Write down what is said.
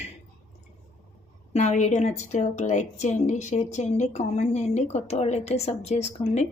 నా వీడియో నచ్చితే ఒక లైక్ చేయండి, షేర్ చేయండి, కామెంట్ చేయండి. కొత్త వాళ్ళైతే సబ్ చేసుకోండి.